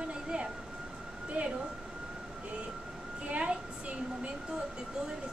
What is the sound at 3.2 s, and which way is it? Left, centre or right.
Speech, right.